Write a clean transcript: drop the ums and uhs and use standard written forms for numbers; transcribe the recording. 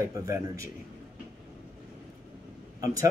Type of energy. I'm telling